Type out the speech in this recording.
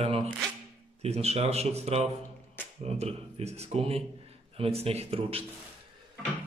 Noch diesen Schallschutz drauf oder dieses Gummi, damit es nicht rutscht.